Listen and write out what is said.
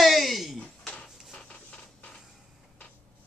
Hey!